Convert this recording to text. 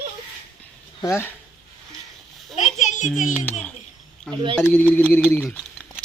ഏ?